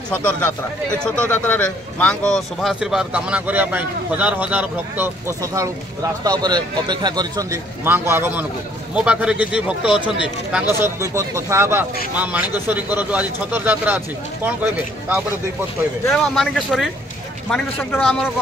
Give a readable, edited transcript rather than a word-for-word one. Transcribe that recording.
ଛତର ଯାତ୍ରା। ଏ ଛତର ଯାତ୍ରାରେ ମାଙ୍କ ଶୁଭ ଆଶୀର୍ବାଦ କାମନା କରିବା ପାଇଁ ହଜାର ହଜାର ଭକ୍ତ ଓ ଶ୍ରଦ୍ଧାଳୁ ରାସ୍ତା ଉପରେ ଅପେକ୍ଷା କରିଛନ୍ତି ମାଙ୍କ ଆଗମନକୁ। ମୋ ପାଖରେ କିଛି ଭକ୍ତ ଅଛନ୍ତି, ତାଙ୍କ ସହ ଦୁଇ ପଦ କଥା ହେବା। ମା ମାଣିକେଶ୍ୱରୀଙ୍କର ଯେଉଁ ଆଜି ଛତର ଯାତ୍ରା ଅଛି, କ'ଣ କହିବେ ତା ଉପରେ ଦୁଇ ପଦ କହିବେ। ଜୟ ମା ମାଣିକେଶ୍ୱରୀ। ମାଣିକେଶ୍ୱରୀଙ୍କର ଆମର।